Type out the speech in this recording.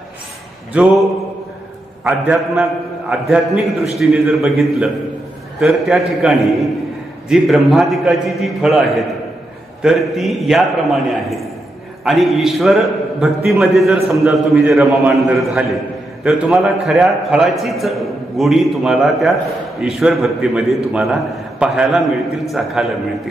जो आध्यात्मिक दृष्टीने जर बघितलं तर त्या ठिकाणी जी ब्रह्मादिकाची जी फळं आहेत तर ती याप्रमाणे आहेत. आणि ईश्वर भक्तीमध्ये जर समजा तुम्ही जे रममाण जर झाले तर तुम्हाला खऱ्या फळाचीच गोडी तुम्हाला त्या ईश्वर भक्तीमध्ये तुम्हाला पाहायला मिळतील, चाखायला मिळतील.